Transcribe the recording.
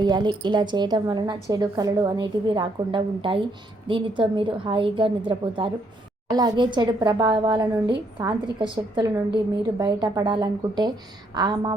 ఇలా చేయటం వలన చెడు కలలు అనేటివి రాకుండా ఉంటాయి. దీనితో మీరు హాయిగా నిద్రపోతారు. అలాగే చెడు ప్రభావాల నుండి, తాంత్రిక శక్తుల నుండి మీరు బయటపడాలనుకుంటే ఆ.